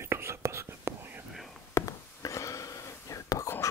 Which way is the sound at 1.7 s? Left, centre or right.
Left.